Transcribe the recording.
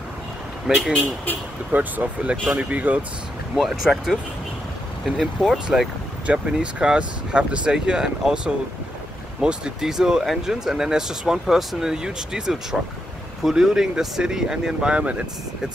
Making the purchase of electronic vehicles more attractive in imports, like Japanese cars have to say here, and also mostly diesel engines, and then there's just one person in a huge diesel truck polluting the city and the environment. It's